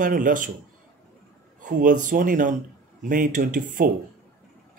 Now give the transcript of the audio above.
Lasso, who was sworn in on May 24,